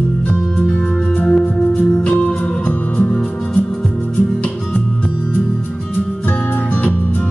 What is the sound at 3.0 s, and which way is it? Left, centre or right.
Music, centre.